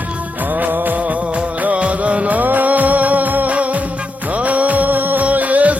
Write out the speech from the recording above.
ఆరాధనా నా.